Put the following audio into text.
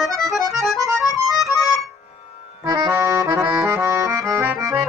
(no speech)